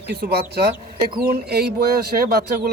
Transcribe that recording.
কিছু বাচ্চা। দেখুন এই বয়সে বাচ্চাগুলো।